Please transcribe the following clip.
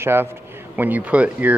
Shaft. When you put your